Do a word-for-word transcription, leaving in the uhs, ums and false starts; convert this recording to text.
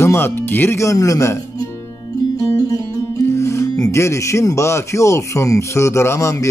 At gir gönlüme. Gelişin baki olsun, sığdıramam bir.